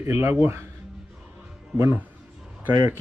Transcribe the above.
El agua, bueno, cae aquí.